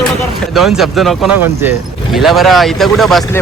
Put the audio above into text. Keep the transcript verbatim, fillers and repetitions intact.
दोन शब्द नको ना कोणचे. हिला बरं इथं कुठं बसले.